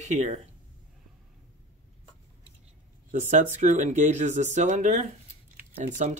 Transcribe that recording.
Here. The set screw engages the cylinder, and sometimes